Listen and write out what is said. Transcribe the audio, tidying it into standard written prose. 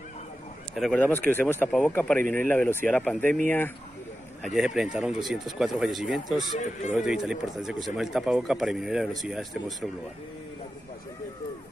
Les recordamos que usemos tapaboca para disminuir la velocidad de la pandemia. Ayer se presentaron 204 fallecimientos, por eso es de vital importancia que usemos el tapaboca para disminuir la velocidad de este monstruo global.